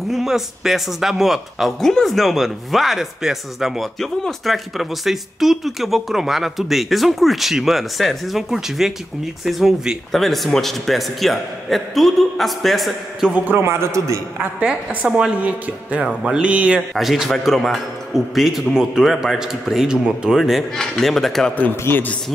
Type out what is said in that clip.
Algumas peças da moto. Algumas não, mano, várias peças da moto. E eu vou mostrar aqui pra vocês tudo que eu vou cromar na Today. Vocês vão curtir, mano, sério, vocês vão curtir. Vem aqui comigo, vocês vão ver. Tá vendo esse monte de peça aqui, ó? É tudo as peças que eu vou cromar da Today. Até essa molinha aqui, ó. Tem uma molinha. A gente vai cromar o peito do motor, a parte que prende o motor, né? Lembra daquela tampinha de cima?